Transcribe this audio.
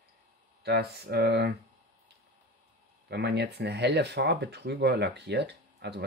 Dass, wenn man jetzt eine helle Farbe drüber lackiert, also